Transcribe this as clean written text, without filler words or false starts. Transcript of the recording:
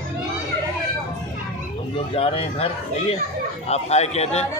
हम लोग जा रहे हैं घर, सही है? आप हाय कह दें।